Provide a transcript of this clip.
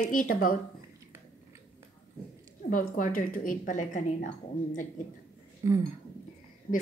I eat about 7:45 pala kanina ako nag-eat.